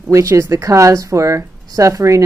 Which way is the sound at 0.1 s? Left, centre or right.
Right.